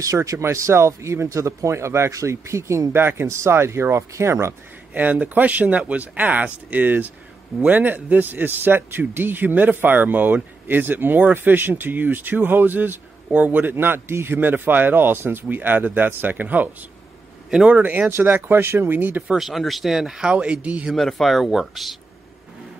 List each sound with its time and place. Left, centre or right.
0.0 s speech: right
4.9 s a man's voice: right
19.3 s speech: centre
20.9 s speech: centre